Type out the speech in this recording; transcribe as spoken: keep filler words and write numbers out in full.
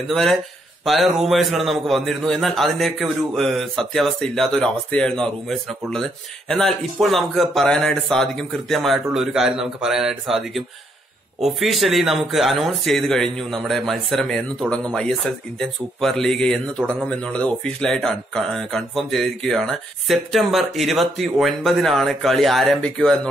എന്നുവരെ പല റൂമേഴ്സുകളും നമുക്ക് വന്നിരുന്നു. എന്നാൽ അതിന്റെയൊക്കെ ഒരു സത്യാവസ്ഥ ഇല്ലാത്ത ഒരു അവസ്ഥയായിരുന്നു ആ റൂമേഴ്സിനൊക്കെ ഉള്ളത്. എന്നാൽ ഇപ്പോൾ നമുക്ക് പറയാനായിട്ട് സാധിക്കും, കൃത്യമായിട്ടുള്ള ഒരു കാര്യം നമുക്ക് പറയാനായിട്ട് സാധിക്കും. ഒഫീഷ്യലി നമുക്ക് അനൗൺസ് ചെയ്ത് കഴിഞ്ഞു നമ്മുടെ മത്സരം എന്ന് തുടങ്ങും, I S L Indian Super League എന്ന് തുടങ്ങും എന്നുള്ളത് ഒഫീഷ്യലായിട്ട് കൺഫേം ചെയ്തിരിക്കുകയാണ്. സെപ്റ്റംബർ ഇരുപത്തി ഒൻപതിനാണ് കളി ആരംഭിക്കുക.